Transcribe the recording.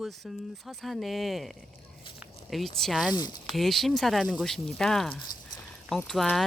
이곳은 서산에 위치한 개심사라는 곳입니다. 엉뚱한.